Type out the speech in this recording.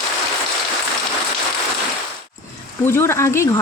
পুজোর আগে।